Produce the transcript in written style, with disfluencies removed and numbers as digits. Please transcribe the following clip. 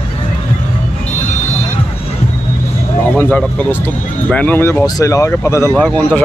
Ravan setup का दोस्तों banner मुझे बहुत सही लगा कि पता चल रहा है कौन सा।